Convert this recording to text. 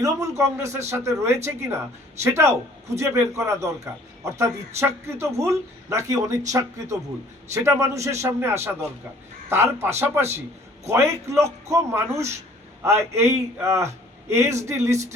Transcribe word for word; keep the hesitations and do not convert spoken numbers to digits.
তৃণমূল কংগ্রেসের সাথে রয়েছে কিনা সেটাও খুঁজে বের করা দরকার। অর্থাৎ ইচ্ছাকৃত ভুল নাকি অনিচ্ছাকৃত ভুল, সেটা মানুষের সামনে আসা দরকার। তার পাশাপাশি কয়েক লক্ষ মানুষ এই এএসডি লিস্ট।